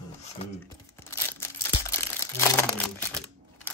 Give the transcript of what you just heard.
Good.